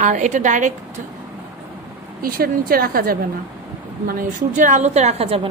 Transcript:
আর এটা ডাইরেক্ট ইসের নিচে রাখা যাবে না, মানে সূর্যের আলোতে রাখা যাবে।